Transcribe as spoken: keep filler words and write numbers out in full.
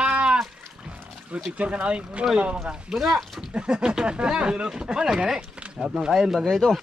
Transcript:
Uy, picture ka na oy. Uy. Basta. Wala gani. Sarap ng kain bagay ito.